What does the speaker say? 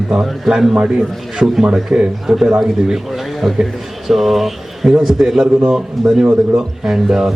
ಅಂತ ಪ್ಲ್ಯಾನ್ ಮಾಡಿ ಶೂಟ್ ಮಾಡೋಕ್ಕೆ ಪ್ರಿಪೇರ್ ಆಗಿದ್ದೀವಿ. ಓಕೆ, ಸೊ ಇನ್ನೊಂದ್ಸತಿ ಎಲ್ಲರಿಗೂ ಧನ್ಯವಾದಗಳು ಆ್ಯಂಡ್.